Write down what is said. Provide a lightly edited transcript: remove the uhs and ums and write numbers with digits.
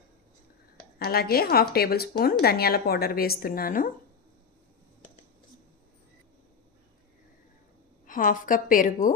అలాగే half table spoon ధనియాల powder వేస్తున్నాను. హాఫ్ కప్ పెరుగు.